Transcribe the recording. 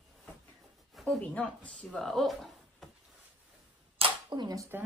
帯のシワを、帯の下。